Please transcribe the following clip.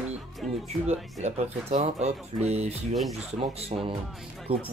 Une cube, lapin crétin, hop, les figurines justement que vous pouvez.